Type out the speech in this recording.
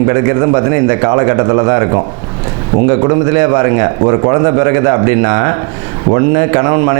கிடைக்கிறதும் பார்த்தீங்கன்னா இந்த காலகட்டத்தில் தான் இருக்கும். உங்கள் குடும்பத்திலே பாருங்கள், ஒரு குழந்தை பிறகுது அப்படின்னா ஒன்று கணவன் மனைவி.